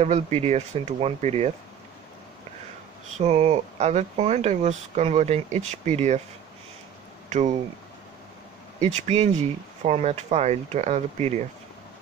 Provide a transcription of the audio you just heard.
Several PDFs into one PDF. So at that point I was converting each PDF to each PNG format file to another PDF.